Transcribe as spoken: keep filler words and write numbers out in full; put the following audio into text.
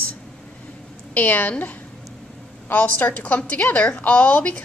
And all start to clump together, all because